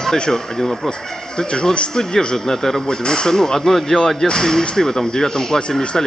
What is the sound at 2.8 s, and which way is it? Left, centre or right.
Speech, left.